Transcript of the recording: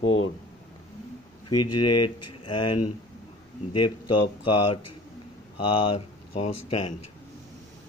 4. Feed rate and depth of cut are constant.